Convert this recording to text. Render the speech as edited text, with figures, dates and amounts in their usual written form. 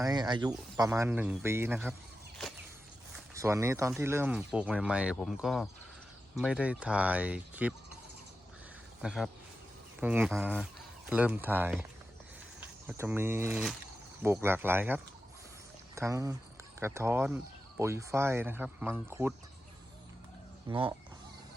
อายุประมาณ1 ปีนะครับ ส่วนนี้ตอนที่เริ่มปลูกใหม่ ๆ ผมก็ ไม่ได้ถ่ายคลิป นะครับ เพิ่งมาเริ่มถ่าย ก็จะมีปลูกหลากหลายครับ ทั้งกระท้อนปุยฝ้ายนะครับ มังคุด เงาะ